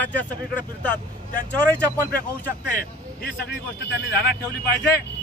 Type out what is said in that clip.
राज्यात सगळीकडे फिरतात, त्यांच्यावरही चप्पल फेक होऊ शकते. ही सगळी गोष्ट त्यांनी ध्यानात ठेवली पाहिजे.